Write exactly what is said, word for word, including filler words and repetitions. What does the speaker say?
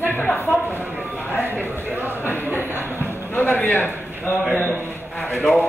Non andare via. Ecco. E dopo.